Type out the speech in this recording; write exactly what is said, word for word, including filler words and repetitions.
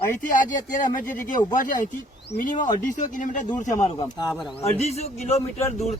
અહીંથી આજે અત્યારે અમે જે જગ્યાએ ઊભા છે, અહીંથી મિનિમમ અઢીસો કિલોમીટર દૂર છે અમારું ગામ. હા, બરાબર. અઢીસો કિલોમીટર દૂર.